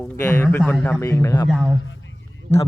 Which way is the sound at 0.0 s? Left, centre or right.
Centre.